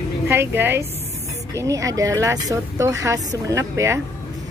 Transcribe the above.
Hai guys, ini adalah soto khas Sumenep ya.